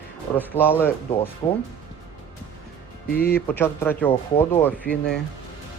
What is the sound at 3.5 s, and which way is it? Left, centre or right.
A man's voice, centre.